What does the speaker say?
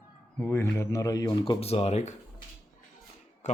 Вигляд на район Кобзарик.